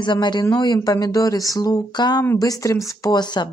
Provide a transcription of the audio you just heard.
Замаринуем помидоры с луком быстрым способом.